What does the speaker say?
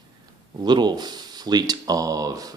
Little fleet of